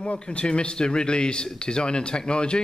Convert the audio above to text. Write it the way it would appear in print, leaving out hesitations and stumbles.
Welcome to Mr. Ridley's Design and Technology.